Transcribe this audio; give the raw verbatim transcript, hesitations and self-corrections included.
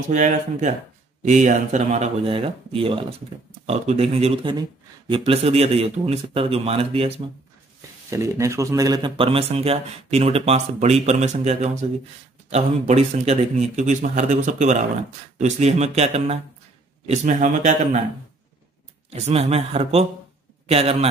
हो जाएगा संख्या, यही आंसर हमारा हो जाएगा ये वाला संख्या, और कुछ देखने की जरूरत है नहीं। ये प्लस का दिया था, ये तो हो नहीं सकता था क्योंकि माइनस दिया इसमें। चलिए नेक्स्ट क्वेश्चन देख लेते हैं। परिमेय संख्या तीन बटे पांच से बड़ी परिमेय संख्या क्या हो सकती है। अब हमें बड़ी संख्या देखनी है क्योंकि इसमें हर देखो सबके बराबर है, तो इसलिए हमें क्या करना है, इसमें हमें क्या करना है, इसमें हमें हर को क्या करना है।